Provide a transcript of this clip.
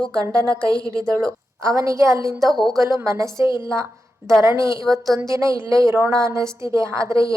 ಗಂಡನ ಕೈ ಹಿಡಿದಳು. ಅವನಿಗೆ ಅಲ್ಲಿಂದ ಹೋಗಲು ಮನಸ್ಸೇ ಇಲ್ಲ. ಧರಣಿ, ಇವತ್ತೊಂದಿನ ಇಲ್ಲೇ ಇರೋಣ ಅನ್ನಿಸ್ತಿದೆ. ಆದ್ರೆ.